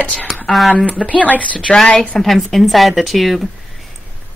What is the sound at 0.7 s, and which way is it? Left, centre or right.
Speech, left.